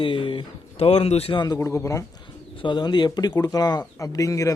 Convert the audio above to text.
துவரந்தூசி தான் வந்து கொடுக்க போகிறோம். ஸோ அதை வந்து எப்படி கொடுக்கலாம் அப்படிங்கிற.